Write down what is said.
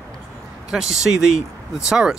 You can actually see the turret.